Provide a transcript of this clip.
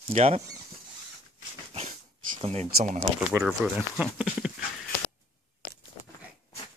Got it? She's gonna need someone to help her put her foot in.